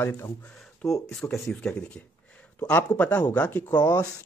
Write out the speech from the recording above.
देता हूँ। तो इसको कैसे यूज़ किया देखिए, तो आपको पता होगा कि कॉस।